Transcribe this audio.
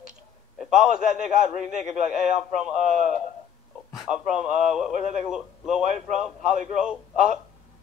If I was that nigga, I'd renege and be like, hey, I'm from, where's that nigga Lil Wayne from? Hollygrove?